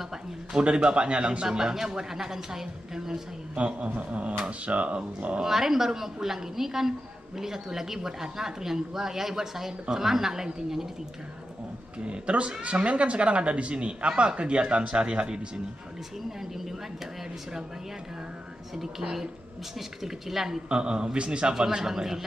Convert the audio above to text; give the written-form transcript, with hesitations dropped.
Bapaknya. Oh, dari bapaknya langsung ya. Bapaknya buat anak dan saya, dengan saya. Oh, Masya Allah. Kemarin baru mau pulang ini kan beli satu lagi buat anak, terus yang dua ya buat saya sama anak lah intinya, jadi tiga. Oke. Terus sampean kan sekarang ada di sini. Apa kegiatan sehari-hari di sini? Kalau di sini diem-diem aja ya, di Surabaya ada sedikit bisnis kecil-kecilan gitu. Bisnis apa di Surabaya?